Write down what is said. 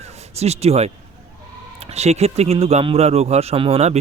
সৃষ্টি হয়, সেক্ষেত্রে কিন্তু গামবোরো রোগ হওয়ার সম্ভাবনা।